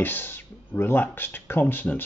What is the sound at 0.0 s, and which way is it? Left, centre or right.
Speech, left.